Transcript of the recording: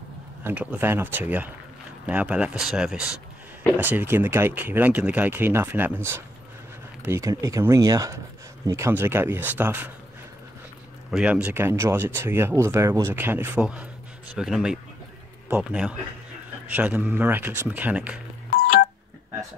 And drop the van off to you. Now about that for service. That's if you give him the gate key. If you don't give him the gate key, nothing happens. But he can ring you and he comes to the gate with your stuff. Or he opens the gate and drives it to you. All the variables are accounted for. So we're going to meet Bob now. Show the miraculous mechanic. That's